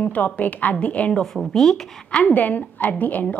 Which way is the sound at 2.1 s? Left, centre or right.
Left.